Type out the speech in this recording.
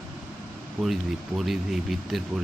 পরিধি, পরিধি, বৃত্তের পরিধি।